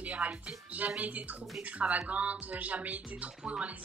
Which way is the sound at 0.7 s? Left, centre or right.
Right.